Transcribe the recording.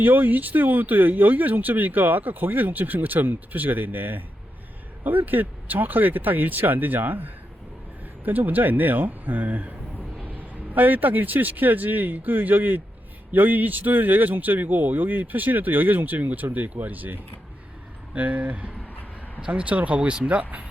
여기 이 지도에 보면 또 여기가 종점이니까 아까 거기가 종점인 것처럼 표시가 돼 있네. 아, 왜 이렇게 정확하게 이렇게 딱 일치가 안 되냐? 그건 좀 문제가 있네요. 예. 아, 여기 딱 일치를 시켜야지. 여기 이 지도에는 여기가 종점이고 여기 표시는 또 여기가 종점인 것처럼 돼 있고 말이지. 예. 장지천으로 가보겠습니다.